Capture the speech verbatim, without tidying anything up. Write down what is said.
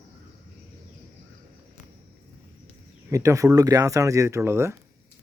മുറ്റം ഫുള്ള് ഗ്രാസാണ് ചെയ്തിട്ടുള്ളത്.